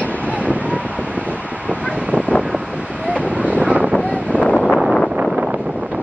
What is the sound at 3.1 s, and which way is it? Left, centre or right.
Wind noise, right.